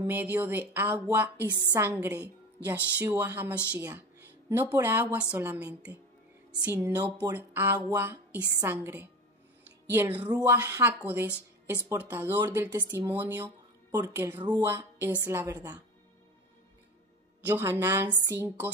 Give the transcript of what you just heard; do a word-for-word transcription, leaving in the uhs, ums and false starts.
Medio de agua y sangre, Yahshua HaMashiach, no por agua solamente, sino por agua y sangre. Y el Ruach HaKodesh es portador del testimonio, porque el Ruach es la verdad. Yohanan cinco.